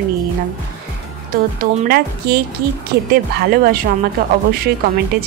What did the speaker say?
নিয়ে নিলাম। তো তোমরা কে কী খেতে ভালোবাসো আমাকে অবশ্যই কমেন্টে।